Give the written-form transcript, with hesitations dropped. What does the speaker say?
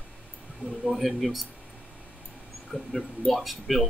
I'm going to go ahead and give us a couple different blocks to build.